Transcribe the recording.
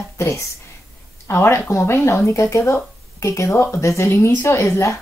3. Ahora, como ven, la única que quedó desde el inicio es la